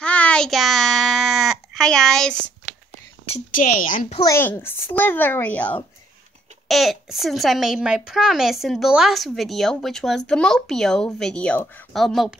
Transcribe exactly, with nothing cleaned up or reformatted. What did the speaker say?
Hi guys. Hi guys. Today I'm playing Slither dot i o. It since I made my promise in the last video, which was the Mopio video. Well, Mopio.